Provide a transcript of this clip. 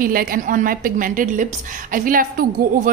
Feel like, and on my pigmented lips, I feel I have to go over.